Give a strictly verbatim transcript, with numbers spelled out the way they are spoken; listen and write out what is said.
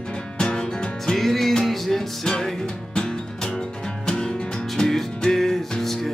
Till it isn't safe to the desert sky.